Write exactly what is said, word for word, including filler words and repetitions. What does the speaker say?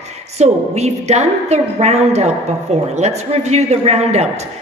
So we've done the round out before. Let's review the round out.